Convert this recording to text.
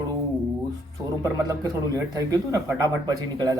થોડું શોરૂમ પર મતલબ કે થોડું લેટ થઈ ગયું હતું ને, ફટાફટ પછી નીકળ્યા.